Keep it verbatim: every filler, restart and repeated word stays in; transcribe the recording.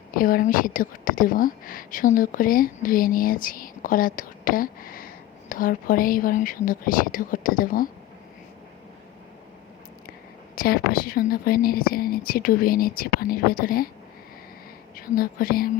এবার আমি সিদ্ধ করতে দেব। সুন্দর করে ধুয়ে নিয়েছি কলার থোরটা। ধোয়ার পরে এবার আমি সুন্দর করে সিদ্ধ করতে দেব। চারপাশে সুন্দর করে নেড়ে চেড়ে নিচ্ছি, ডুবিয়ে নিচ্ছি পানির ভেতরে সুন্দর করে আমি।